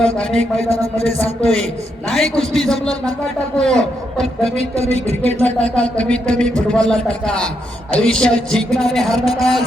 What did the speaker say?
अनेक मैदानांमध्ये सांगतोय, नाही कुस्ती जमलं नका टाकू, पण कमीत कमी क्रिकेटला टाका, कमीत कमी फुटबॉलला टाका. आयुष्यात जिंकणं आणि हरणं काय.